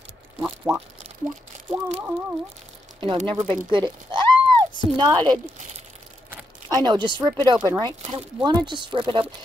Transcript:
Wah, wah, wah, wah. I know I've never been good at... Ah, it's knotted. I know, just rip it open, right? I don't want to just rip it up.